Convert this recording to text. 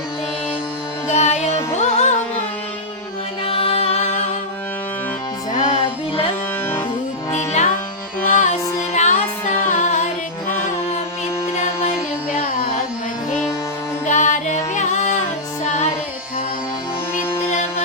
गाय होऊन मना. जा बिलग तू तिला वासरासारखा, मित्र वनव्यामध्ये गारव्यासारखा, मित्र.